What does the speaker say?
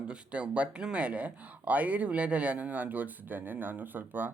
ಒಂದು ಬಟ್ಲು ಮೇಲೆ 5 ವೀಳ್ಯದೆಲೆಯನ್ನು ನಾನು ಜೋಡಿಸಿದ್ದೇನೆ. ನಾನು ಸ್ವಲ್ಪ.